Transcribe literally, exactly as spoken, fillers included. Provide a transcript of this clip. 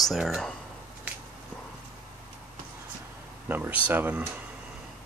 There. Number seven.